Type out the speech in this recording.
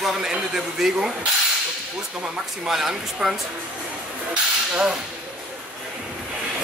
Oberen Ende der Bewegung wird die Brust nochmal maximal angespannt.